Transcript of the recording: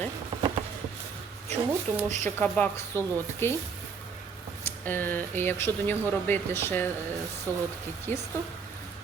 Чому? Тому що кабак солодкий. І якщо до нього робити ще солодке тісто,